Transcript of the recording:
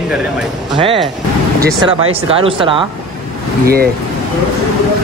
कर रहे हैं भाई। है जिस तरह भाई सिखा रहे उस तरह। ये।